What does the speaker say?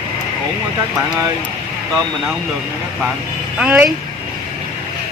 Uổng quá các bạn ơi, tôm mình ăn không được nha các bạn. Ăn đi.